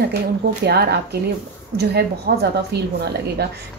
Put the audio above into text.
ना कहीं उनको प्यार आपके लिए जो है बहुत ज़्यादा फील होना लगेगा।